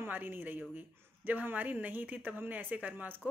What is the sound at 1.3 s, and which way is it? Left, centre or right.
Speech, right.